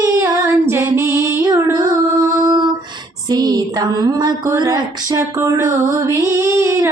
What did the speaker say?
ఆంజనేయుడు, సీతమ్మకు రక్షకుడు.